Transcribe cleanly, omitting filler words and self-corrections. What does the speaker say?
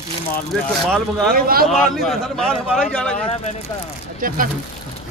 देखो माल मंगा रहा हूँ, उनको माल नहीं दे सर, माल हमारा ही जाना जी। मैंने कहा। अच्छा।